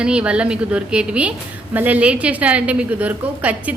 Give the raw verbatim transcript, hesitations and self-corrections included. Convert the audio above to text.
వల్ల మీకు దొరికేటివి. మళ్ళీ లేట్ చేసినారంటే మీకు దొరకవు ఖచ్చితంగా.